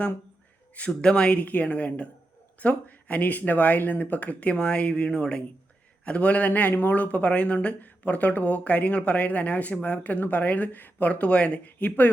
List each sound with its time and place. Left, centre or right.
0.9 s speech: centre; by 12.1 s left